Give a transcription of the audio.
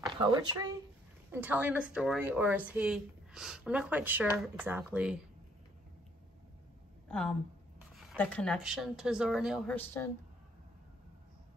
Poetry and telling a story, or is he, I'm not quite sure exactly the connection to Zora Neale Hurston.